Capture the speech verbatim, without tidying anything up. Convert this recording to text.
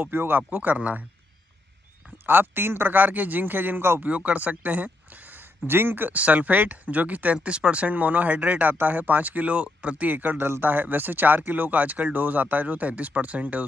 उपयोग आपको करना है। आप तीन प्रकार के जिंक है जिनका उपयोग कर सकते हैं। जिंक सल्फेट जो कि तैंतीस परसेंट मोनोहाइड्रेट आता है, पाँच किलो प्रति एकड़ डलता है। वैसे चार किलो का आजकल डोज आता है जो तैंतीस परसेंट है।